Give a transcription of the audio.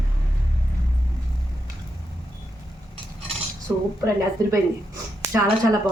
Super అండి, అదిరిపోయింది, చాలా చాలా బాగుంది.